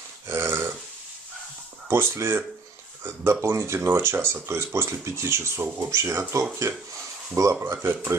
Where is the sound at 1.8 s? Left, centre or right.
Right.